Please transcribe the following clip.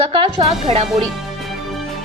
सकाळच्या घडामोडी.